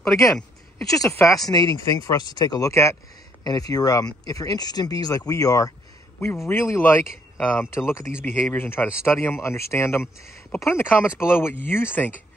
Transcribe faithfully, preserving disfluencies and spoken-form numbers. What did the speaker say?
But again, it's just a fascinating thing for us to take a look at. And if you're, um, if you're interested in bees like we are, we really like, um, to look at these behaviors and try to study them, understand them. But put in the comments below what you think.